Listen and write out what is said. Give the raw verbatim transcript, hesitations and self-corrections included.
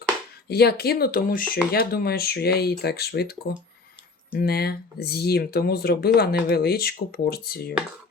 Я кину, тому що я думаю, що я її так швидко не з'їм, тому зробила невеличку порцію.